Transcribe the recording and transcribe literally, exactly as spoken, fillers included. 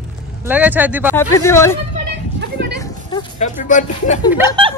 लगे छै Diwali, happy Diwali, happy birthday.